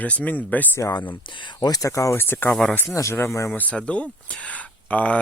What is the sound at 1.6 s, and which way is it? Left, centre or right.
Speech, left.